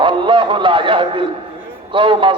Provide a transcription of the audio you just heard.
আল্লাহু লা ইয়াহদিল কওমা।